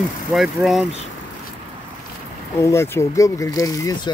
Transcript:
Wiper arms, all that's all good. We're going to go to the inside.